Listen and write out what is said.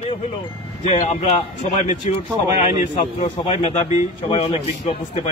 হলো যে আমরা সবাই ম্যাচিউর, সবাই আইনের ছাত্র, সবাই মেধাবী, সবাই অনেক বিজ্ঞ, বুঝতে পারি।